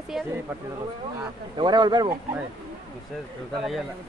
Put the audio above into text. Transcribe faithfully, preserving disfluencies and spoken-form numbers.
Sí, partido los. Te voy a revolver vos. No sé, pregúntale ahí a la...